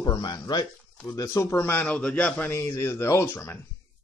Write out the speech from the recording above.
Superman, right? The Superman of the Japanese is the Ultraman.